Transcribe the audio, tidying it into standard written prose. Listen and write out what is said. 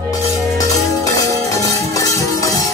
(no speech)